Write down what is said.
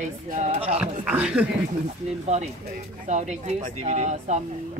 Have a slim body. So they use some.